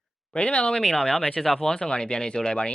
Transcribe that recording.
ပရိသတ်များအားလုံးပဲမင်္ဂလာပါ။ မန်ချက်စတာဖောဆွန်ကနေပြန်လည်ကြိုလိုက်ပါတယ်။